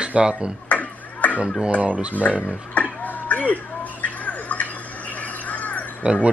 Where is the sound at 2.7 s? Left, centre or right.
Left.